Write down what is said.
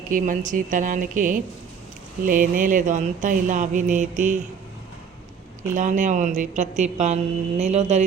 మంచితనానికి లేనే లేదు. అంతా ఇలా అవినీతి ఇలానే ఉంది. ప్రతి పనిలో.